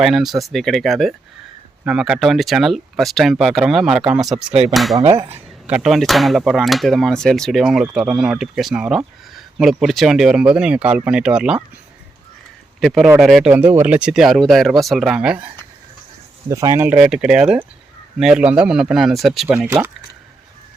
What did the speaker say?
Finance வசதி கிடைக்காது. நம்ம கட்டவண்டி channel first time பார்க்குறவங்க மறக்காமல் சப்ஸ்கிரைப் பண்ணிக்கோங்க. கட்டவண்டி சேனலில் போடுற அனைத்து விதமான சேல்ஸ் வீடியோ உங்களுக்கு தொடர்ந்து நோட்டிஃபிகேஷன் வரும். உங்களுக்கு பிடிச்ச வண்டி வரும்போது நீங்கள் கால் பண்ணிவிட்டு வரலாம். டிப்பரோட ரேட்டு வந்து 1,60,000 ரூபாய் சொல்கிறாங்க. இது ஃபைனல் ரேட்டு கிடையாது. நேரில் வந்தால் முன்ன பின்ன அனுசரித்து பண்ணிக்கலாம்.